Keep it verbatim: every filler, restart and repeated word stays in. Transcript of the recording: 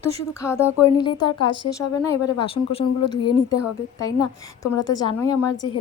তো শুধু খাওয়া দাওয়া করে নিলেই তো আর কাজ শেষ হবে না, এবারে বাসন কোসনগুলো ধুয়ে নিতে হবে, তাই না? তোমরা তো জানোই আমার যে।